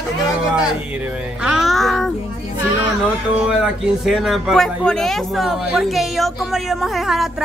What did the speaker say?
No va a ir, ve. Ah. Si no, no toda la quincena para la Pues por ayuda, ¿cómo no eso, porque yo como le íbamos a dejar atrás.